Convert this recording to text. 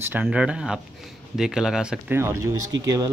Standard है, आप देख के लगा सकते हैं। और जो इसकी केबल।